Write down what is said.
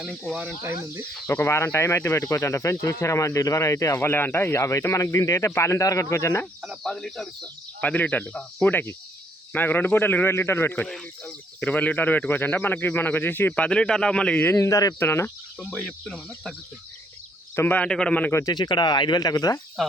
ఇంకో వారం టైం ఉంది. ఒక వారం టైం అయితే పెట్టుకోవచ్చు అంట ఫ్రెండ్స్. చూసారా, మన డెలివరీ అయితే అవ్వలే అంట. అవి అయితే మనకి దీని అయితే పాలు ఎంత వరకు పెట్టుకోవచ్చు అన్న? అన్న, 10 లీటర్లు ఇస్తాను. 10 లీటర్లు పూటకి. మనకు రెండు పూటలు 20 లీటర్లు పెట్టుకోవచ్చు. 20 లీటర్లు పెట్టుకోవచ్చు. 20 లీటర్లు పెట్టుకోవచ్చు అంటే మనకు వచ్చేసి 10 లీటర్ల మళ్ళీ ఏం ధర చెప్తున్నాను? 90 చెప్తున్నామన్న, తగ్గుతుంది. 90 అంటే ఇక్కడ మనకు వచ్చేసి ఇక్కడ 5,000 తగ్గుతుందా?